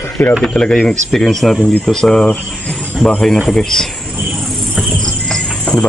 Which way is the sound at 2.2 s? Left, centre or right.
Left.